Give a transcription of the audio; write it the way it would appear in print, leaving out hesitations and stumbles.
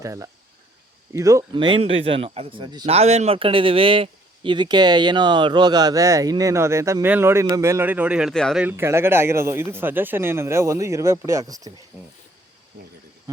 ಇಲ್ಲ. ಇದು main reason. ನಾವೇನು ಮಾಡ್ಕೊಂಡಿದ್ದೀವಿ, ಇದಕ್ಕೆ ಏನೋ ರೋಗ ಅದೇ, ಇನ್ನೇನೋ ಅದೇ ಅಂತ ಮೇಲ್ ನೋಡಿ ಮೇಲ್ ನೋಡಿ ನೋಡಿ ಹೇಳ್ತೀವಿ. ಆದರೆ ಇಲ್ಲಿ ಕೆಳಗಡೆ ಆಗಿರೋದು. ಇದಕ್ಕೆ ಸಜೆಷನ್ ಏನಂದರೆ, ಒಂದು ಇರುವೆ ಪುಡಿ ಹಾಕಿಸ್ತೀವಿ.